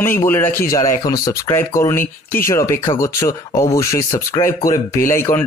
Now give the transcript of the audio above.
বলে রাখি, যারা এখনো সাবস্ক্রাইব করোনি, কিসের অপেক্ষা করছো? অবশ্যই সাবস্ক্রাইব করে বেল আইকন।